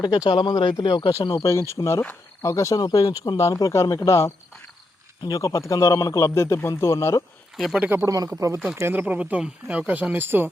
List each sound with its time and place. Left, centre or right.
0.3 s speech: left
0.8 s speech: left
1.3 s speech: left
2.7 s speech: left
3.4 s speech: left
7.5 s speech: centre
7.8 s speech: right
8.0 s speech: right
8.7 s speech: right